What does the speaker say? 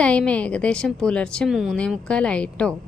Time ഏകദേശം പുലർച്ചെ 3:45 ആയിട്ടോ.